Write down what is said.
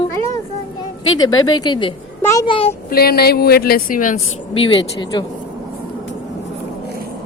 કહી દે bye bye, કહી દે. Bye bye. Plane આવ્યું એટલે શિવાંશ બીવે છે જો.